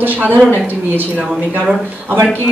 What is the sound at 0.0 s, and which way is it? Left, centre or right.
Speech, right.